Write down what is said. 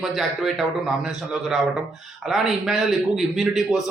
మధ్య యాక్టివేట్ అవ్వడం, నామినేషన్లోకి రావడం, అలానే ఇమ్మాన్యుయల్ ఎక్కువగా ఇమ్యూనిటీ కోసం.